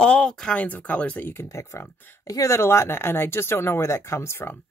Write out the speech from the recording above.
All kinds of colors that you can pick from. I hear that a lot, and I just don't know where that comes from.